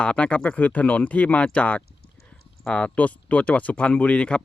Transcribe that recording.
นะครับก็คือถนนที่มาจาก ตัวจังหวัดสุพรรณบุรีนะครับ